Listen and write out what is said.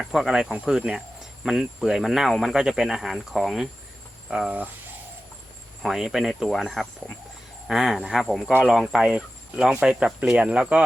พวกอะไรของพืชเนี่ย มันเปื่อยมันเน่ามันก็จะเป็นอาหารของ หอยไปในตัวนะครับผม นะครับผมก็ลองไปปรับเปลี่ยนแล้วก็